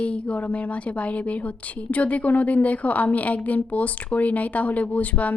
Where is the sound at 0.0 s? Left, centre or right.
Left.